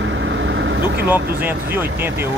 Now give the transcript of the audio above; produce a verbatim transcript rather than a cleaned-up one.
Do quilômetro duzentos e oitenta e oito.